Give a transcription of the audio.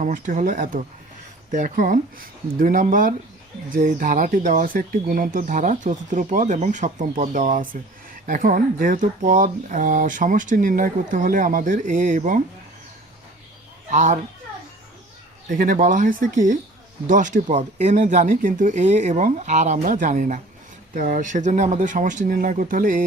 সমষ্টি হলো এত। তো এখন 2 নাম্বার যে ধারাটি দেওয়া আছে, একটি গুণোত্তর ধারা, চতুর্থ পদ এবং সপ্তম পদ দেওয়া আছে। এখন যেহেতু পদ সমষ্টি নির্ণয় করতে হলে আমাদের এ এবং আর, এখানে বলা হয়েছে কি 10টি পদ, এন জানি কিন্তু এ এবং আর আমরা জানি না। তো সেজন্য আমাদের সমষ্টি নির্ণয় করতে হলে এ।